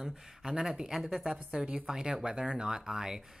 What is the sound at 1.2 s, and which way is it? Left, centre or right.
A woman's voice, centre.